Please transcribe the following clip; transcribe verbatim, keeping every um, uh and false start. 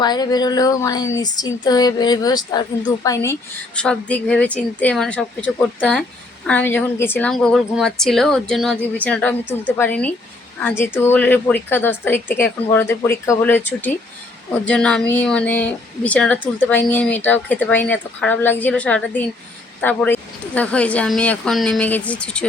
বাইরে বেরোলেও মানে নিশ্চিন্ত হয়ে বেরোবে তার কিন্তু উপায় নেই, সব দিক ভেবে চিনতে মানে সব কিছু করতে হয়। আর আমি যখন গেছিলাম গোগল ঘুমাচ্ছিলো, ওর জন্য আজকে বিছানাটা আমি তুলতে পারিনি। আর যেহেতু গোগলের পরীক্ষা দশ তারিখ থেকে, এখন বড়দের পরীক্ষা বলে ছুটি, ওর জন্য আমি মানে বিছানাটা তুলতে পারিনি, আমি মেয়েটাও খেতে পারিনি, এত খারাপ লাগছিলো সারাটা দিন। তারপরে দেখো এই যে আমি এখন নেমে গেছি চুচু।